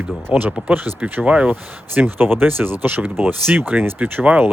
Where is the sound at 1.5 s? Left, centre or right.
Right.